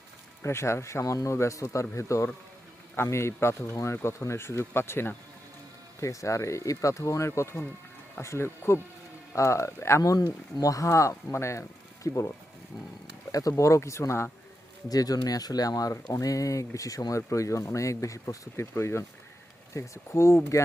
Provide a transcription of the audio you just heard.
Pressure, সামান্য ব্যস্ততার ভেতর আমি এই প্রাতঃভ্রমণের কথনের সুযোগ পাচ্ছি না, ঠিক আছে। আর এই প্রাতঃভ্রমণের কথন আসলে খুব এমন মহা, মানে কি বলবো, এত বড় কিছু না যে জন্যে আসলে আমার অনেক বেশি সময়ের প্রয়োজন, অনেক বেশি প্রস্তুতির প্রয়োজন, ঠিক আছে। খুব জ্ঞান।